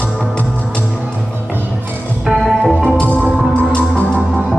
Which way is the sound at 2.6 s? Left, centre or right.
Centre.